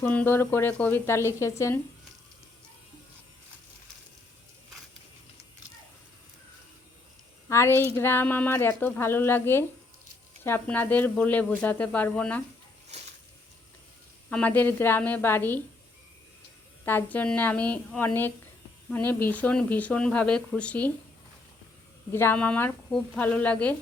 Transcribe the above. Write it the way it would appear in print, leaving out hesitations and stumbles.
সুন্দর করে কবিতা লিখেছেন। আর এই গ্রাম আমার এত ভালো লাগে সে আপনাদের বলে বোঝাতে পারবো না। আমাদের গ্রামে বাড়ি, তার জন্যে আমি অনেক মানে ভীষণ ভীষণভাবে খুশি। গ্রাম আমার খুব ভালো লাগে।